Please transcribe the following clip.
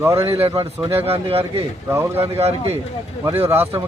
గౌరవనీయులైనటువంటి సోనియా గాంధీ గారికి, రాహుల్ గాంధీ గారికి మరియు రాష్ట్ర.